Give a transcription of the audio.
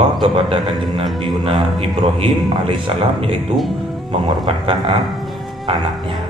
Kepada Kanjeng Nabi Ibrahim alaihissalam, yaitu mengorbankan anaknya.